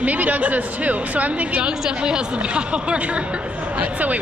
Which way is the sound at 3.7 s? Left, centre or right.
Right.